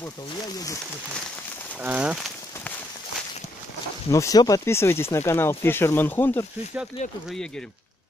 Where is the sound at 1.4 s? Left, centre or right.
Left.